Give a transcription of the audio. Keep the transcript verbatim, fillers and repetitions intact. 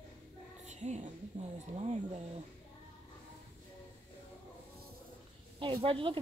Damn, this mug is long though. Hey, Virgil, look at.